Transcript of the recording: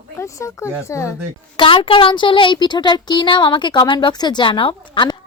কার কার অঞ্চলে এই পিঠাটার কি নাম আমাকে কমেন্ট বক্সে জানাও। আমি।